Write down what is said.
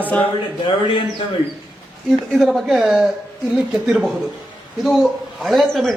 Dravidian Tamil. ಇದರ ಬಗ್ಗೆ ಇಲ್ಲಿ ಕೆತ್ತಿರಬಹುದು. ಇದು ಹಳೆ ತಮಿಳ್.